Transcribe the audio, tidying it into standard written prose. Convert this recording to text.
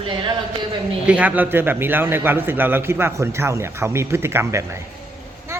แลแล้วเราเจอแบบนี้ พี่ครับเราเจอแบบนี้แล้วในความรู้สึกเราเราคิดว่าคนเช่าเนี่ยเขามีพฤติกรรมแบบไหน น่า